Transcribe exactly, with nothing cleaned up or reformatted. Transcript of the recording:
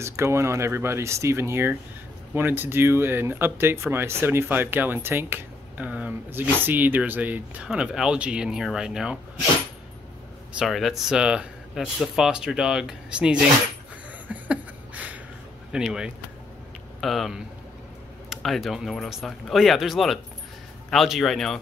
Is going on, everybody? Steven here. Wanted to do an update for my seventy-five gallon tank. Um, as you can see, there's a ton of algae in here right now. Sorry, that's uh, that's the foster dog sneezing. Anyway, um, I don't know what I was talking about. Oh yeah, there's a lot of algae right now.